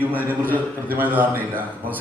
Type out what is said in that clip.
അതിനെക്കുറിച്ച് കൃത്യമായ ധാരണയില്ല. അപ്പോൾ.